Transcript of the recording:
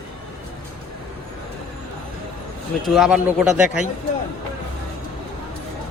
আমি একটু আবার লোগোটা দেখাই।